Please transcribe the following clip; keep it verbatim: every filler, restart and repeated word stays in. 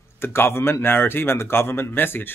The government narrative and the government message.